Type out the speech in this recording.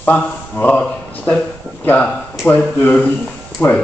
Pas, rock, step, quart, pointe demi, pointe.